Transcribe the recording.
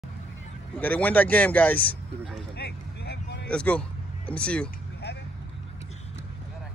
We gotta win that game, guys. Let's go. Let me see you.